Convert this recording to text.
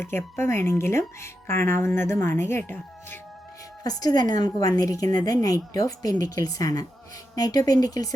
എപ്പോൾ വേണമെങ്കിലും കാണാവുന്നതുമാണ് കേട്ടോ. ഫസ്റ്റ് തന്നെ നമുക്ക് വന്നിരിക്കുന്നത് knight of pentacles ആണ്. Knight of pentacles.